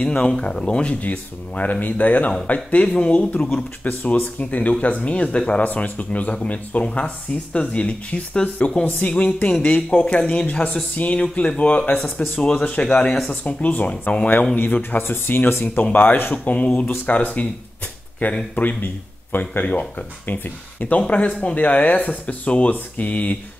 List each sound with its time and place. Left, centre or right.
0.0 s speech: centre
3.8 s speech: left
13.3 s speech: left
18.5 s speech: left